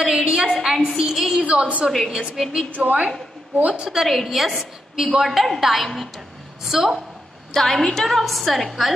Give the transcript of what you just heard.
Radius and CA is also radius. When we join both the radius, we got a diameter. So diameter of circle.